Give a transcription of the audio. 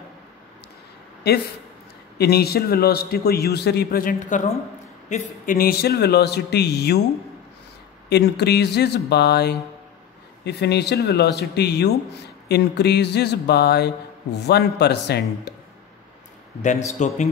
If initial velocity को u से represent कर रहा हूं, if initial velocity u increases by, if initial velocity u increases by 1%, then stopping।